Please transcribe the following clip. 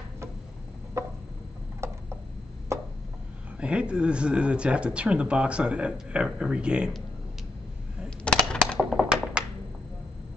I hate this, that you have to turn the box on every game.